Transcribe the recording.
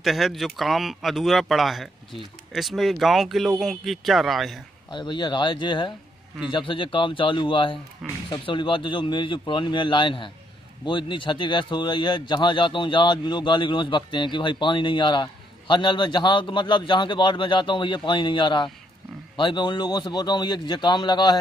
तहत जो काम अधूरा पड़ा है जी, इसमें गांव के लोगों की क्या राय है? अरे भैया, राय ये है कि जब से ये काम चालू हुआ है, सबसे बड़ी बात तो जो मेरी जो पुरानी मेरी लाइन है वो इतनी क्षतिग्रस्त हो रही है। जहाँ जाता हूँ जहाँ आदमी लोग गाली गलौज बकते हैं कि भाई पानी नहीं आ रहा। हर नल में जहाँ मतलब जहाँ के वार्ड में जाता हूँ भैया पानी नहीं आ रहा। भाई मैं उन लोगों से बोल रहा हूँ भैया ये काम लगा है।